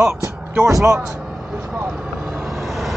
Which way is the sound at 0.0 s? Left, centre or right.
Right.